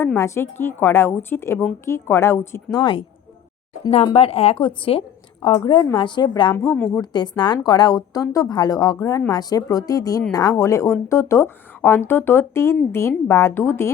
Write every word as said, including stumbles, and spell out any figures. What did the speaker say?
মাসে কি করা উচিত এবং কি করা উচিত নয়। নাম্বার এক হচ্ছে, অগ্রহায়ণ মাসে ব্রাহ্ম মুহূর্তে স্নান করা অত্যন্ত ভালো। অগ্রহায়ণ মাসে প্রতিদিন না হলে অন্তত অন্তত তিন দিন বা দুদিন।